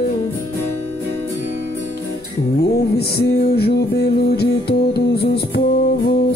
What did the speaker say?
Ouve-se o júbilo de todos os povos.